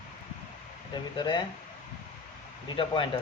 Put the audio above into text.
এটার ভিতরে দুইটা পয়েন্ট।